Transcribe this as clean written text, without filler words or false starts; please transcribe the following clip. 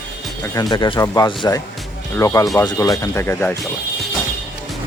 এখান থেকে সব বাস যায়, লোকাল বাসগুলো এখান থেকে যায় সবাই।